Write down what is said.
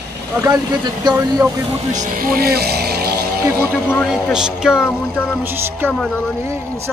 كاع اللي كيتعداو عليا وكيفوتوا يسبوني، كيفوتوا يقولوا لي انت شكام وانت راه ماشي شكام، أنا راني إنسان.